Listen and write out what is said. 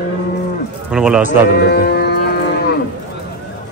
Buni bolasi sizlardan berdi.